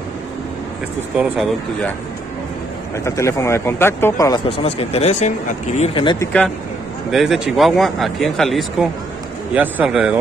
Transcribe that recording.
Estos toros adultos ya. Ahí está el teléfono de contacto para las personas que interesen adquirir genética desde Chihuahua, aquí en Jalisco y a sus alrededores.